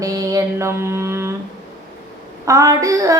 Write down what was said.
என்னும். ஆடு.